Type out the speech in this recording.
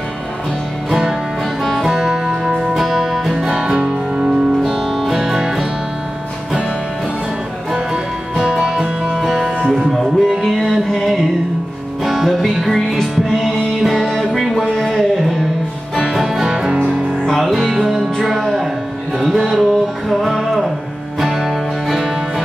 With my wig in hand, there'll be grease paint everywhere. I'll even drive the little car.